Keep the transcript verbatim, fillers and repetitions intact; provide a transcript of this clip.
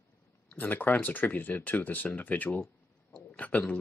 And the crimes attributed to this individual have been